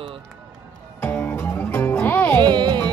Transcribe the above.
Hey.